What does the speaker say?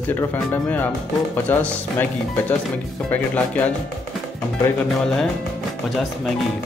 Litre Fanta में आपको 50 Maggi का पैकेट ला के आज हम ट्राई करने वाला है 50 मैगी।